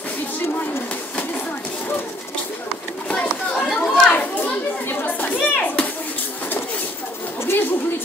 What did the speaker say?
Віджимай, відрізай. Не бросай. Обріж угли.